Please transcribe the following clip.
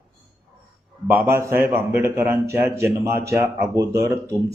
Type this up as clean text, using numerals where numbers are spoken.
बाबासाहेब आंबेडकरांच्या जन्माच्या अगोदर तुमचं.